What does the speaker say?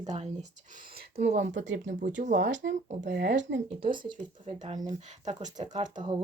Відповідальність. Тому вам потрібно бути уважним, обережним і досить відповідальним. Також ця карта говорить.